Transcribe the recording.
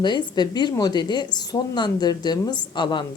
Ve bir modeli sonlandırdığımız alanda.